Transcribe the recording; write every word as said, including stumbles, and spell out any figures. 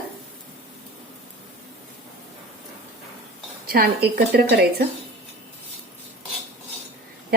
छान एकत्र करायचं.